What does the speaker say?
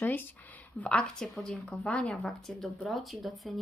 Przyjść w akcie podziękowania, w akcie dobroci, docenienia.